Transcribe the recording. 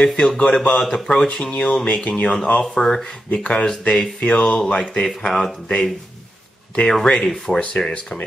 They feel good about approaching you, making you an offer, because they feel like they are ready for a serious commitment.